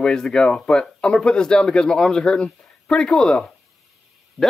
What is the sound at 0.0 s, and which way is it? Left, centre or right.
Speech, centre.